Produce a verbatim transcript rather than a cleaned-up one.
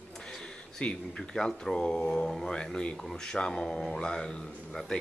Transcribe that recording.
Sì, più che altro, vabbè, noi conosciamo la, la tecnica.